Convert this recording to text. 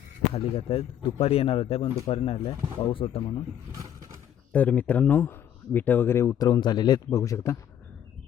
खाली करतायत. दुपारी येणार होत्या, पण दुपारी नाही आल्या, पाऊस होता म्हणून. तर मित्रांनो, विटा वगैरे उतरवून झालेले आहेत, बघू शकता.